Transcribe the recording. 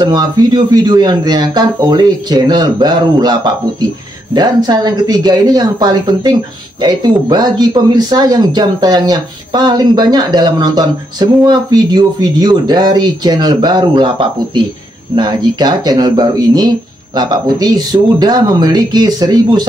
Semua video-video yang ditayangkan oleh channel baru Lapak Putih. Dan syarat yang ketiga ini yang paling penting, yaitu bagi pemirsa yang jam tayangnya paling banyak dalam menonton semua video-video dari channel baru Lapak Putih. Nah, jika channel baru ini Lapak Putih sudah memiliki 1000.